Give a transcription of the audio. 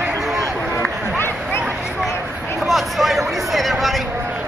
Come on, Sawyer. What do you say there, buddy?